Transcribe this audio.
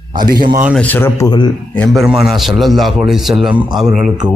அதிகமான சிறப்புகள் எம்பெருமானார் ஸல்லல்லாஹு அலைஹி வஸல்லம் அவர்களுக்கு.